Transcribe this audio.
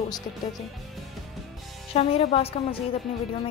रोज़ करते थे। शाहमीर अब्बास का मज़ीद अपनी वीडियो में।